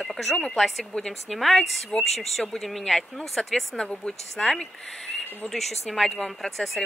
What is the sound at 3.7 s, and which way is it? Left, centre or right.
Speech, left.